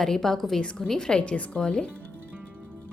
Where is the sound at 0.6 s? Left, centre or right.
Left.